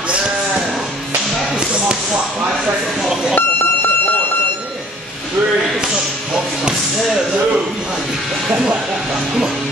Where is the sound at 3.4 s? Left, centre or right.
Left.